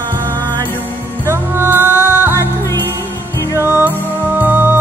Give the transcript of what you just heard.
Lungdo a thui ro.